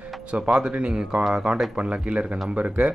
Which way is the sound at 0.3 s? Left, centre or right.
Right.